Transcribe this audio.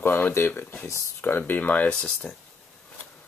Going with David. He's going to be my assistant.